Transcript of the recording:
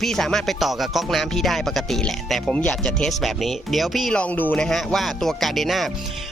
พี่สามารถไปต่อกับก๊อกน้ำพี่ได้ปกติแหละ แต่ผมอยากจะ test แบบนี้ เดี๋ยวพี่ลองดูนะฮะว่าตัวกาเดน่า